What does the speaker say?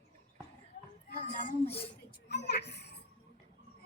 Nana ma.